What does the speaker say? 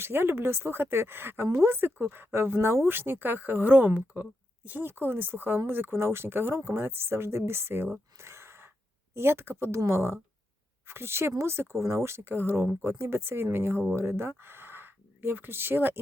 Я люблю слухати музику в наушниках громко. Я ніколи не слухала музику в наушниках громко, мене це завжди бісило. І я така подумала: включи музику в наушниках громко. От ніби це він мені говорить. Да? Я включила, і